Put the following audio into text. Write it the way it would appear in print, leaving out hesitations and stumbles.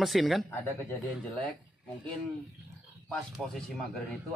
Mesin kan? Ada kejadian jelek, mungkin pas posisi mageran itu.